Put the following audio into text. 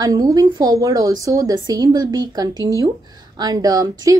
And moving forward also the same will be continued. And today